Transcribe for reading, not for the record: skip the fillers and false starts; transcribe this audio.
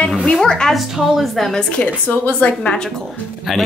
And we were as tall as them as kids, so it was like magical. And